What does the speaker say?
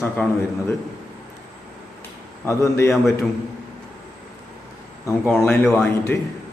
വരുന്നത്. അതും എന്ത് ചെയ്യാൻ പറ്റും, നമുക്ക് ഓൺലൈനിൽ വാങ്ങിയിട്ട്.